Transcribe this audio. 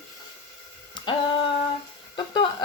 Тобто.